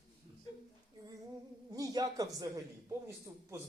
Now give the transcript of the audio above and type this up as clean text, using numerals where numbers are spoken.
Ніяка взагалі, повністю.